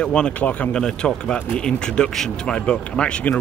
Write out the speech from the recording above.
At 1 o'clock I'm going to talk about the introduction to my book. I'm actually going to